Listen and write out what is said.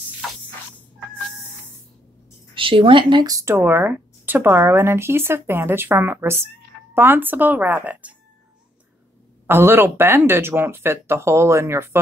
She went next door to borrow an adhesive bandage from Responsible Rabbit. A little bandage won't fit the hole in your foot.